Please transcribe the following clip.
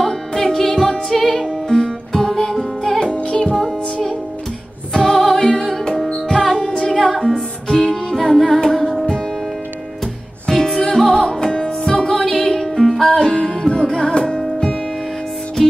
って気持ち、ごめんって気持ち、そういう感じが好きだな。いつもそこにあるのが好き。